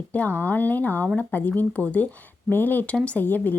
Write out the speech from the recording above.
Online ஆவணப்பதிவின் போது மேலேற்றம் செய்யவில்லை.